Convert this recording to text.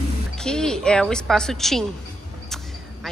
Aqui é o espaço Teen.